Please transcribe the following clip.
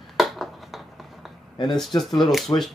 And it's just a little switch.